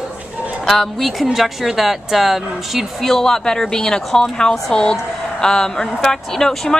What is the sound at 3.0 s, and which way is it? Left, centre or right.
Speech, centre.